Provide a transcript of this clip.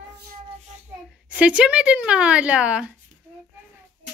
Seçemedin mi hala?